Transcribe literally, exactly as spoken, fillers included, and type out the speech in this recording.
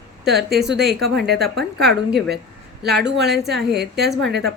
तर ते सुद्धा एका भांड्यात आपण काढून घेऊयात. लाडू वळायचे आहेत त्याच भांड्यात.